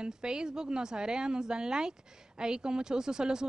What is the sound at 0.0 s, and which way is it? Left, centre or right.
A woman's voice, centre.